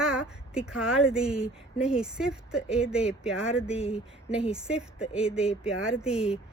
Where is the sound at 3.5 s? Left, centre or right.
Left.